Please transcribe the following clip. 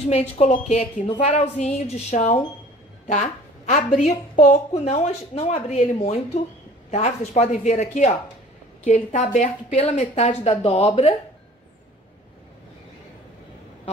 Simplesmente coloquei aqui no varalzinho de chão, tá? Abri pouco, não abri ele muito, tá? Vocês podem ver aqui, ó, que ele tá aberto pela metade da dobra.